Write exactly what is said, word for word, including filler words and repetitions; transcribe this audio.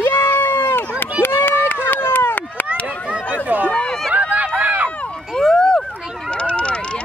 Yay! Yay, Kellen! Good job. Woo!